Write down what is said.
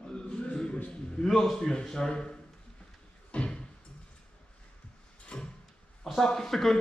Ydre styring, sorry. Og så begyndte